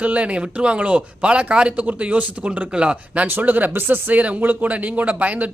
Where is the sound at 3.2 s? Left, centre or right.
Right.